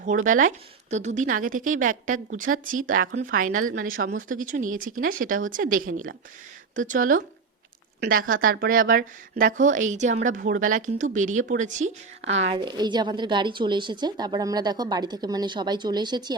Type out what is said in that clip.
ভোরবেলায়। তো দুদিন আগে থেকেই ব্যাগটা গুছাচ্ছি, তো এখন ফাইনাল মানে সমস্ত কিছু নিয়েছি কিনা সেটা হচ্ছে দেখে নিলাম। তো চলো দেখা, তারপরে আবার দেখো এই যে আমরা ভোরবেলা কিন্তু বেরিয়ে পড়েছি, আর এই যে আমাদের গাড়ি চলে এসেছে। তারপর আমরা দেখো বাড়ি থেকে মানে সবাই চলে এসেছি।